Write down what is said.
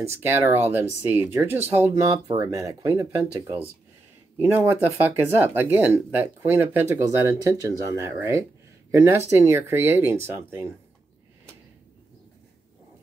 And scatter all them seeds. You're just holding off for a minute. Queen of Pentacles. You know what the fuck is up. Again, that Queen of Pentacles, that intention's on that, right? You're nesting, you're creating something.